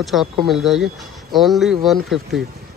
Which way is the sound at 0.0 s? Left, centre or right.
Centre.